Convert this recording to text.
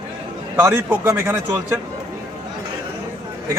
তারই প্রোগ্রাম এখানে চলছে।